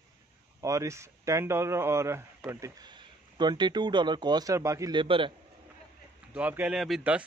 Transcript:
और इस $10 और $22 कॉस्ट है, बाकी लेबर है। तो आप कह लें अभी 10।